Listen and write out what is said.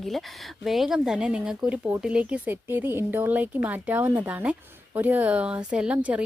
വേഗം തന്നെ നിങ്ങൾക്കൊരു പോട്ടിലേക്ക് സെറ്റ് ചെയ്ത് ഇൻഡോറിലേക്ക് മാറ്റാവുന്നതാണ്. ഒരു സെല്ലം ചെറിയ.